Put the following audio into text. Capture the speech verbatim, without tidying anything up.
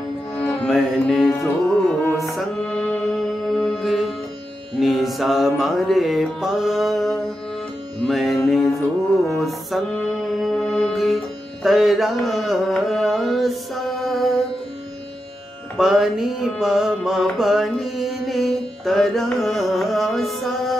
मैंने जो संग निसा मारे पा, मैंने जो संग तरासा, पानी पा मा पानी ने तरासा।